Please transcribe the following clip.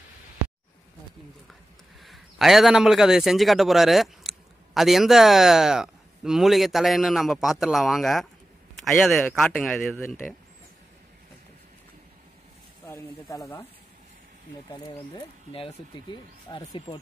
ஐயா தான் நம்மளுக்கு அது செஞ்சு காட்ட போகிறாரு. அது எந்த மூலிகை தலைன்னு நம்ம பார்த்துடலாம் வாங்க. ஐயா அதை காட்டுங்க, அது எதுன்ட்டு. பாருங்க, இந்த தலை தான். இந்த தலையை வந்து நெகசுத்திக்கு அரிசி போட்டு.